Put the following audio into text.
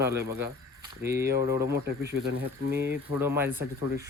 आलोय बघा. हे एवढं एवढं मोठ्या पिशवीत आणि ह्यात मी थोडं माझ्यासाठी थोडी.